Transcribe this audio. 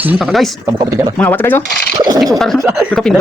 Taka, guys. Kabuka buti ba? Mga wat, guys, oh. Di ko tar. Kapin.